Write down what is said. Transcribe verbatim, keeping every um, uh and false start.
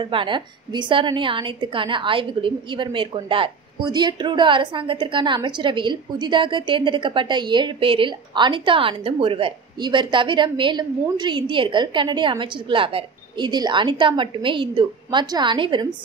தொடர்பான விசாரணை ஆணையத்துக்கான ஆய்வுகளையும் இவர் மேற்கொண்டார். புதிய ட்ரூடோ அரசாங்கத்திற்கான அமைச்சரவையில் புதிதாக தேர்ந்தெடுக்கப்பட்ட ஏழு பேரில் அனிதா ஆனந்தும் ஒருவர். இவர் தவிர மேலும் மூன்று இந்தியர்கள் கனடிய அமைச்சர்களாவர். இதில் அனிதா மட்டுமே இந்து, மற்ற அனைவரும்.